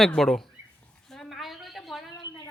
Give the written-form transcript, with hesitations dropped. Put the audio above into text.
অনেক বড়। মায়ের ওইটা।